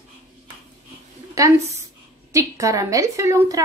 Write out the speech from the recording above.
Ganz dick Karamellfüllung drauf.